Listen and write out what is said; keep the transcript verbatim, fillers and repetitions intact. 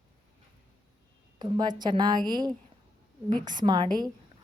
ತುಂಬ ಚೆನ್ನಾಗಿ ಮಿಕ್ಸ್ ಮಾಡಿ.